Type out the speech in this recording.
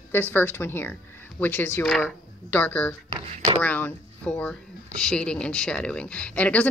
This first one here, which is your darker brown for shading and shadowing. And it doesn't